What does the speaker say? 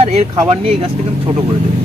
আর এর খাবার নিয়ে এই গাছটাকে আমি ছোট করে দেবো।